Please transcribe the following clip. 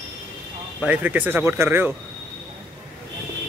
भाई फिर कैसे सपोर्ट कर रहे हो?